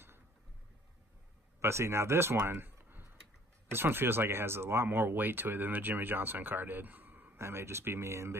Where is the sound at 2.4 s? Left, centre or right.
Right.